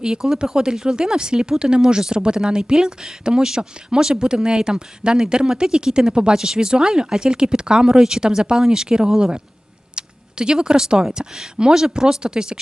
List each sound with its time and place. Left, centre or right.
0.0 s speech: centre
9.9 s a sound: centre
11.1 s speech: centre